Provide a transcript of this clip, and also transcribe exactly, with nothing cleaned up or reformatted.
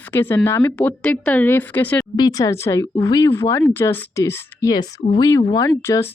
কেসের না, আমি প্রত্যেকটা রেপ কেসের বিচার চাই। We want justice. Yes, we want justice.